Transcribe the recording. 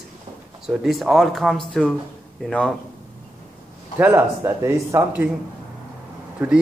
So this all comes to, tell us that there is something to